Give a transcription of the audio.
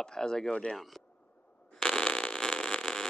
As I go down.